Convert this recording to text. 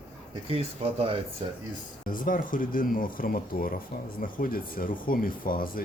Який складається із зверху рідинного хроматографа знаходяться рухомі фази.